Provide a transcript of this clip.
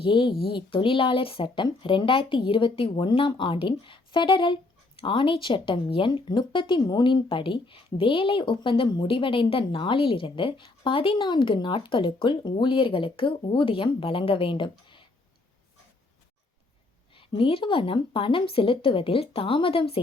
தொழிலாளர் சட்டம் 2021ஆம் ஆண்டின் ஃபெடரல் ஆணைச் சட்டம் எண் 33இன் படி வேலை ஒப்பந்தம் முடிவடைந்த நாளிலிருந்து 14 நாட்களுக்குள் ஊழியர்களுக்கு ஊதியம் வழங்க வேண்டும். நிறுவனம் பணம் செலுத்துவதில் தாமதம்.